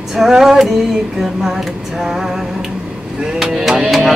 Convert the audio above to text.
เธอดีเกินมาตรฐาน